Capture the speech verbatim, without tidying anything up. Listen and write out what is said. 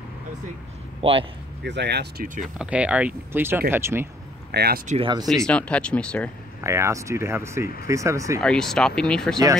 Have a seat. Why? Because I asked you to. Okay, are you, please don't Okay. touch me. I asked you to have a seat. Please don't touch me, sir. I asked you to have a seat. Please have a seat. Are you stopping me for some Yes.